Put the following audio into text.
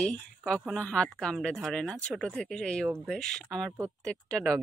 কখনো হাত কামড়ে ধরে না, ছোট থেকে এই অভ্যেস আমার প্রত্যেকটা ডগ।